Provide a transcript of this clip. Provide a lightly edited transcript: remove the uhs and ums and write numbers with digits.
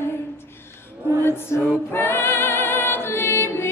What so proudly.